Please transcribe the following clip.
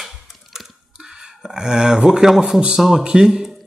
Vou criar uma função aqui.